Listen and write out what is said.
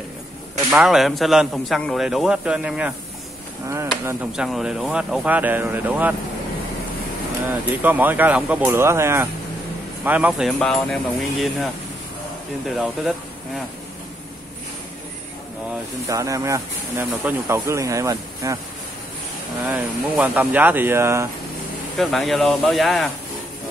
Em bán là em sẽ lên thùng xăng đồ đầy đủ hết cho anh em nha. Đó, lên thùng xăng đồ đầy đủ hết, ổ khóa đề đồ đầy đủ hết. Chỉ có mỗi cái là không có bồ lửa thôi ha. Máy móc thì em bao anh em là nguyên zin ha, zin từ đầu tới đích nha. Rồi xin chào anh em nha, anh em nào có nhu cầu cứ liên hệ mình nha. Đấy, muốn quan tâm giá thì kết bạn Zalo báo giá nha.